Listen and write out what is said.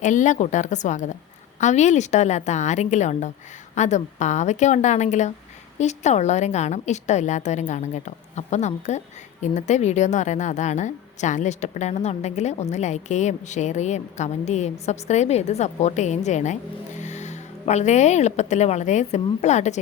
എല്ലാ കൂട്ടുകാർക്കും സ്വാഗതം. അവിയൽ ഇഷ്ടമില്ലാത്ത ആരെങ്കിലും ഉണ്ടോ? അതും പാവയ്ക്ക കൊണ്ടാണെങ്കിലോ? ഇഷ്ടമുള്ളവരും കാണും, ഇഷ്ടമില്ലാത്തവരും കാണും കേട്ടോ. അപ്പോൾ നമുക്ക് ഇന്നത്തെ വീഡിയോ എന്ന് പറയുന്നത് അതാണ്. ചാനൽ ഇഷ്ടപ്പെടണമെന്നുണ്ടെങ്കിൽ ഒന്ന് ലൈക്ക് ചെയ്യുകയും ഷെയർ ചെയ്യുകയും കമൻറ്റ് ചെയ്യുകയും സബ്സ്ക്രൈബ് ചെയ്ത് സപ്പോർട്ട് ചെയ്യുകയും ചെയ്യണേ. വളരെ എളുപ്പത്തിൽ വളരെ സിമ്പിളായിട്ട്.